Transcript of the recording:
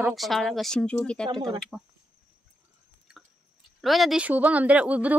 ꯃꯣꯔꯣꯛ ꯁꯥꯔꯒ ꯁꯤꯡꯖꯨꯒꯤ ꯇꯥꯏꯞꯇ ꯇꯧꯕꯀꯣ꯫ ꯂꯣꯏꯅꯗꯤ ꯁꯨꯕ ꯉꯝꯗ꯭ꯔꯦ, ꯎꯕꯗꯨ꯫